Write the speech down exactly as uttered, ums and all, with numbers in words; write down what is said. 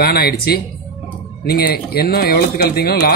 Fan ஆயிடுச்சு. நீங்கள் என்ன எவ்வளோத்துக்கு அழுத்திங்களோ.